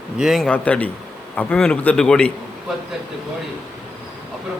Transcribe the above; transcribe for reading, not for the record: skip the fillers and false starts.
ஏன் காத்தாடி, அப்பவுமே 38 கோடி. 38 கோடி. அப்புறம்.